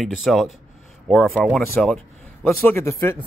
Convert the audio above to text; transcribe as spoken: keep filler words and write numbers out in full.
Need to sell it, or if I want to sell it. Let's look at the fit and